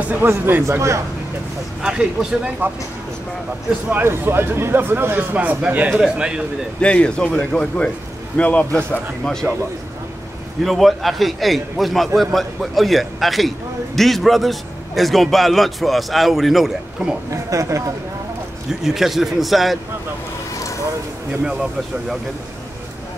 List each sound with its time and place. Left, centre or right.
0.0 s speech: right
0.3 s a man's voice: right
1.8 s speech: centre
3.9 s speech: right; by 6.4 s centre
6.8 s a man's voice: centre
9.2 s speech: centre
10.6 s a man's voice: centre
17.3 s speech: right
18.7 s a man's voice: centre